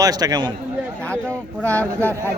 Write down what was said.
বয়সটা কেমন? তা তো প্রায় বোধ হয়।